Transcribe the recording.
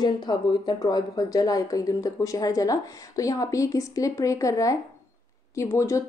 था वो इतना ट्रॉय बहुत जला, कई दिनों तक वो शहर जला। तो यहाँ पे ये किसके लिए प्रे कर रहा है कि वो जो